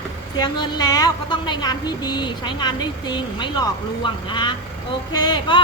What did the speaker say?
เสียเงินแล้วก็ต้องได้งานที่ดีใช้งานได้จริงไม่หลอกลวงนะคะโอเคก็